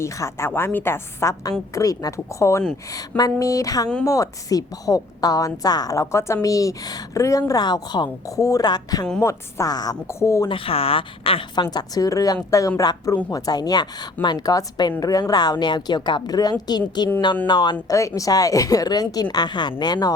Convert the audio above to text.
ค่ะ แต่ว่ามีแต่ซับอังกฤษนะทุกคน มันมีทั้งหมด 16 ตอนจ้ะแล้วก็จะมีเรื่องราวของคู่รักทั้งหมด 3 คู่นะคะอ่ะฟังจากชื่อเรื่องเติมรักปรุงหัวใจเนี่ย มันก็จะเป็นเรื่องราวแนวเกี่ยวกับเรื่องกินกินนอนนอนเอ้ยไม่ใช่ เรื่องกินอาหารแน่นอน